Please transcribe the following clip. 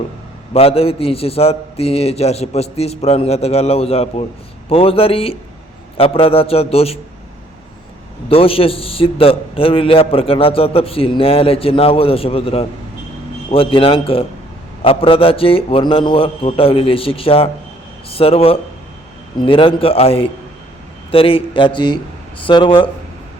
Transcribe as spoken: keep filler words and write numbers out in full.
भादवी तीनशे सात, ती चारशे पस्तीस, प्राणघातक हल्ला व जाळपोळ. फौजदारी अपराधाचा दोष दोषसिद्ध ठरविलेल्या प्रकरणाचा तपशील, न्यायालयाचे नाव व दोषपत्र व दिनांक, अपराधाचे वर्णन व ठोठावलेली शिक्षा सर्व निरंक आहे. तरी याची सर्व.